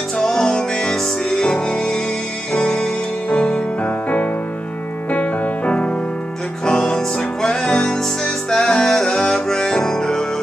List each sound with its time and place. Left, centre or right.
0.2 s music: centre